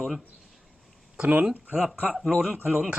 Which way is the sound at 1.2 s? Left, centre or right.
Right.